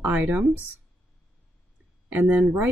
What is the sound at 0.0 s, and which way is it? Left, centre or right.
Speech, right.